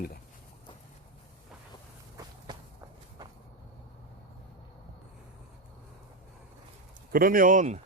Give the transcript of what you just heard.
그러면